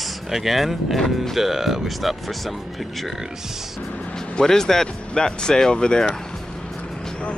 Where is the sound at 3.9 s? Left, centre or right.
Left.